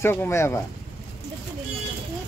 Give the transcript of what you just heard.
Sok maiaba.